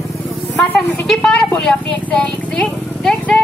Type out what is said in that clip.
Μας ανησυχεί πάρα πολύ αυτή η εξέλιξη. Δεν ξέρω.